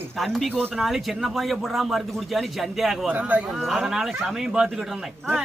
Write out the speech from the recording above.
தம்பிக்கு ஊத்தினாலும் சின்ன பையன் போடுறான் மருந்து குடிச்சாலும் சந்தேகம் வரும். அதனால சமயம் பார்த்துக்கிட்டு இருந்தேன்.